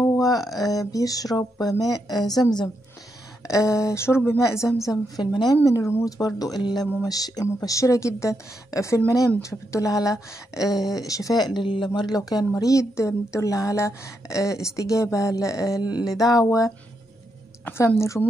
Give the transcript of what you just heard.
هو بيشرب ماء زمزم. شرب ماء زمزم في المنام من الرموز برضو المبشرة جدا في المنام، فبتدل على شفاء للمريض لو كان مريض، بتدل على استجابة لدعوة، فمن الرموز.